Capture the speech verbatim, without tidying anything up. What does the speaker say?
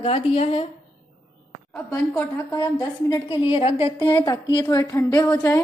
लगा दिया है। अब बन को ढककर हम दस मिनट के लिए रख देते हैं ताकि ये थोड़े ठंडे हो जाएं।